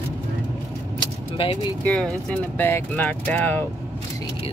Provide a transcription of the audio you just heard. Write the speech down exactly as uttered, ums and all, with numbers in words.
Baby girl is in the back, knocked out. She is.